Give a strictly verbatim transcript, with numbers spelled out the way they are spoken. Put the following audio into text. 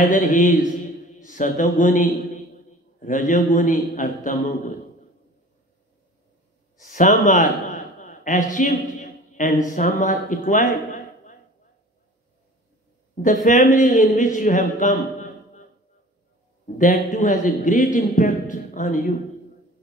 Either he is Satoguni, Rajoguni or Tamoguni. Some are achieved and some are acquired. The family in which you have come, that too has a great impact on you.